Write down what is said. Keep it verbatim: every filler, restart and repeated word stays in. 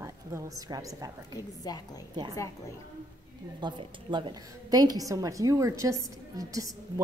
Little scraps of fabric. Exactly. Yeah. Exactly. Love it. Love it. Thank you so much. You were just, you just.